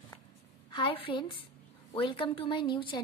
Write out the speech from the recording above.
Hi friends, welcome to my new channel.